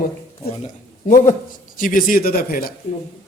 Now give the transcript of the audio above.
Wana. Ngo GBC ta ta phela.